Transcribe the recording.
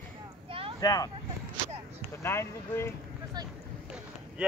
Down. So 90 degree.